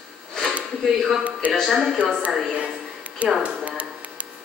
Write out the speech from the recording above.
¿Y qué dijo? Que lo llames, que vos sabías. ¿Qué onda?